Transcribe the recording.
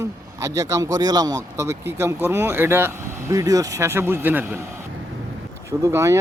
আজ যা কাম করি এলাম, তবে কি কাম করবো এটা ভিডিওর শেষে বুঝতে পারবেন। শুধু গাঁয়ে।